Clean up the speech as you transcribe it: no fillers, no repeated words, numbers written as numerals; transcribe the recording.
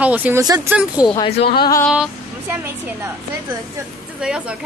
好，我是你们真破坏之王，Hello Hello。我们现在没钱了，所以只能用手开。